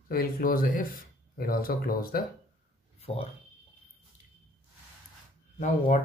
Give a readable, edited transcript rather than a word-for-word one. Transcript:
So we'll close the if, we'll also close the for. Now what